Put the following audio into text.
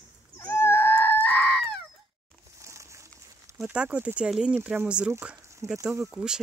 Вот так вот эти олени прямо из рук готовы кушать.